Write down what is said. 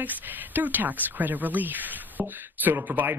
Through tax credit relief. So it'll provide